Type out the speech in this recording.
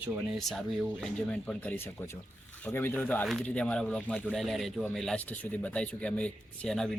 છો અને સારું એવું એન્જોયમેન્ટ પણ કરી શકો છો. ઓકે મિત્રો, તો આવી જ રીતે અમારા બ્લોગમાં જોડાયેલા રહેજો. અમે લાસ્ટ સુધી બતાવીશું કે અમે શેના.